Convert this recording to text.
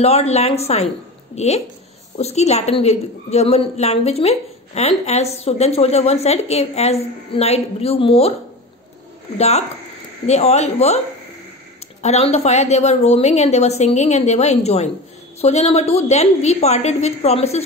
Auld Lang Syne, ये उसकी Latin German language में। And as then soldier one said कि as night grew more dark, they all were around the fire, they were roaming and they were singing and they were enjoying. Soldier number 2, then we parted with promises.